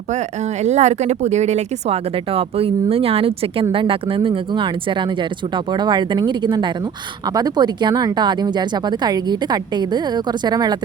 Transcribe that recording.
അപ്പോൾ എല്ലാവർക്കും എന്റെ പുതിയ വീഡിയോയിലേക്ക് സ്വാഗതം കേട്ടോ. അപ്പോൾ ഇന്ന് ഞാൻ ഉച്ചയ്ക്ക് എന്താ ഉണ്ടാക്കുന്നതെന്ന് നിങ്ങൾക്കും കാണിച്ചു തരാമെന്ന് വിചാരിച്ചു കേട്ടോ. അപ്പോൾ ഇവിടെ വഴുതനങ്ങ ഇരിക്കുന്നുണ്ടായിരുന്നു. അപ്പോൾ അത് പൊരിക്കാമെന്നാണ് കേട്ടോ ആദ്യം വിചാരിച്ചത്. അപ്പോൾ അത് കഴുകിയിട്ട് കട്ട് ചെയ്ത് കുറച്ച് നേരം വെള്ളത്തിൽ